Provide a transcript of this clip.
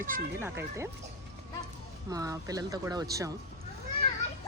అనిపించింది నాకైతే. మా పిల్లలతో కూడా వచ్చాము.